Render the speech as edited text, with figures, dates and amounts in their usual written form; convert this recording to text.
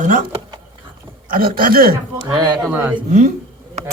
না আর একটা আছে। হ্যাঁ, এখনো আছে। হুম।